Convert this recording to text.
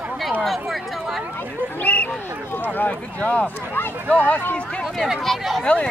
Okay, go for it, Toa. All right, good job. Go Huskies, kick it. Elliot.